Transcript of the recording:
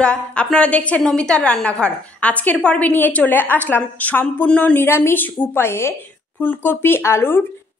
আপনারা দেখছেন নমিতার রান্নাঘর। আজকের পর্বে নিয়ে চলে আসলাম সম্পূর্ণ নিরামিষ উপায়ে ফুলকপি আলুর।